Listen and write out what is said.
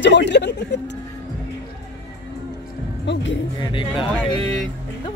ചോട്ടിൽ. ഓക്കെ.